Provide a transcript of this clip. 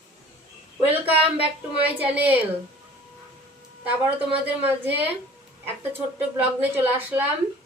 Welcome back to my channel. তারপরে তোমাদের মাঝে একটা ছোট্ট ব্লগ নিয়ে চলে আসলাম।